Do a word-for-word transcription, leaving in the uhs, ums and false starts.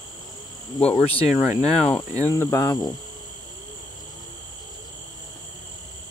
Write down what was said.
What we're seeing right now in the Bible.